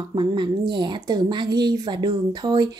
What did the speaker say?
Mặn mặn nhẹ từ Maggi và đường thôi.